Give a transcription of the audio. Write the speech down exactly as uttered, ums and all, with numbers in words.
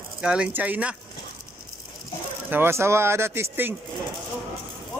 Galing China. Sawa-sawa ada testing.